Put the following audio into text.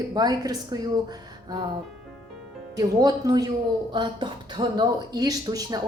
Байкерською, пілотною, тобто, ну, і штучна.